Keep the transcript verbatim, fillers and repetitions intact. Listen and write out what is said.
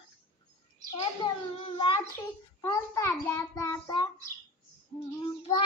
એટલે માથી હાલતા જતા હતા.